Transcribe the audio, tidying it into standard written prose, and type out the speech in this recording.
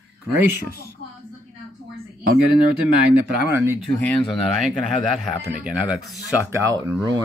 Gracious. I'll get in there with the magnet, but I'm going to need two hands on that. I ain't going to have that happen again. Have that suck out and ruin.